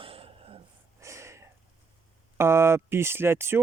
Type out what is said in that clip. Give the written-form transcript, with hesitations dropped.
А після цього.